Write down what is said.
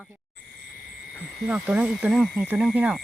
พี่น้องตัวนึงอีกตัวนึงนี่ตัวนึงพี่น้อง